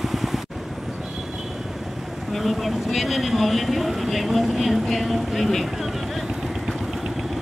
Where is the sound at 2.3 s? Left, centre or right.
Centre.